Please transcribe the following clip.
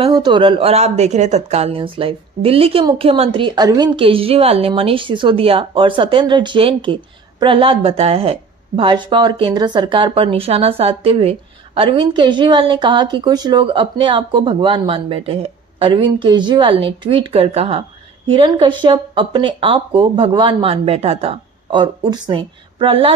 मैं हूं तोरल और आप देख रहे हैं तत्काल न्यूज लाइव। दिल्ली के मुख्यमंत्री अरविंद केजरीवाल ने मनीष सिसोदिया और सत्येंद्र जैन के प्रहलाद बताया है। भाजपा और केंद्र सरकार पर निशाना साधते हुए अरविंद केजरीवाल ने कहा कि कुछ लोग अपने आप को भगवान मान बैठे हैं। अरविंद केजरीवाल ने ट्वीट कर कहा, हिरण्यकश्यप अपने आप को भगवान मान बैठा था और उसने प्रहलाद।